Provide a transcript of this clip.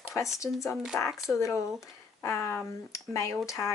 Questions on the back, so little mail tag.